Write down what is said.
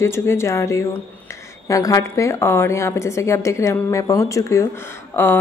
चुकी जा रही हूँ यहाँ घाट पे। और यहाँ पे जैसे कि आप देख रहे हैं मैं पहुँच चुकी हूँ। और।